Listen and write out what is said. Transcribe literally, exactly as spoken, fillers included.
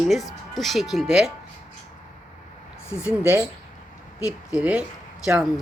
Bu şekilde sizin de dipdiri canlı.